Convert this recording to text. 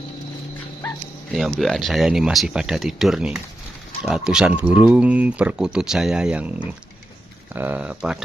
Ini ambilan saya ini masih pada tidur nih. Ratusan burung perkutut saya yang pada.